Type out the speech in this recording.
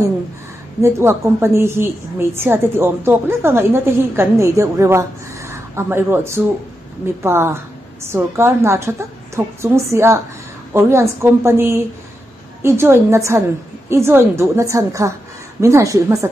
In network company hi hmeichhia te ti awm tawk lek a ngaihna te hi kan nei deuh reuh a, amaherawh chu mipa sorkar hna tha tak thawk chung si a Oriens company i join na chhan, i join duh na chhan kha min han hrilh hmasa.